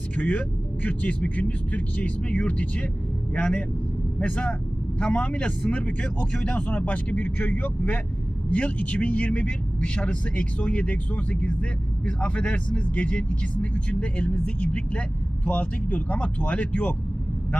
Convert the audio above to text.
Köyü. Kürtçe ismi Kündüz, Türkçe ismi Yurtiçi. Yani mesela tamamıyla sınır bir köy. O köyden sonra başka bir köy yok ve yıl 2021, dışarısı eksi 17, eksi 18'di. Biz affedersiniz gecenin ikisinde üçünde elimizde ibrikle tuvalete gidiyorduk ama tuvalet yok.